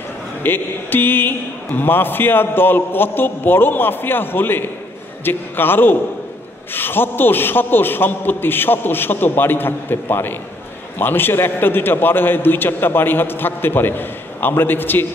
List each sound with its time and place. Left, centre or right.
0.4 s a man's voice: left